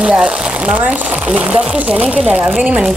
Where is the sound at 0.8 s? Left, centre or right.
Right.